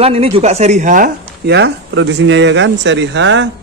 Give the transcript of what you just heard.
Ini juga seri H ya, produksinya ya kan, seri H.